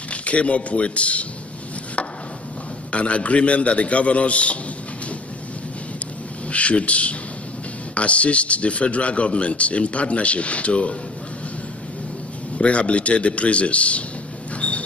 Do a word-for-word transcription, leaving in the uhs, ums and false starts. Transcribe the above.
Came up with an agreement that the governors should assist the federal government in partnership to rehabilitate the prisons.